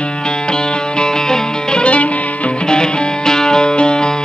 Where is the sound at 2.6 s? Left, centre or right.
Left.